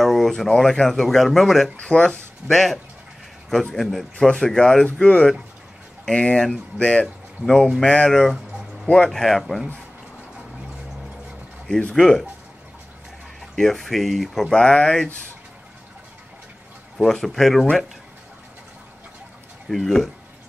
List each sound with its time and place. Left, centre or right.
0.0 s speech: centre
1.9 s speech: centre
5.0 s speech: left
7.4 s speech: centre
7.8 s speech: left
8.1 s speech: centre
9.5 s speech: centre
11.9 s speech: centre
13.6 s speech: centre
14.5 s speech: centre
17.0 s speech: centre
19.7 s speech: centre